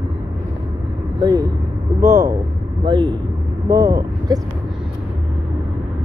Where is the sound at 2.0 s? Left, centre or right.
Centre.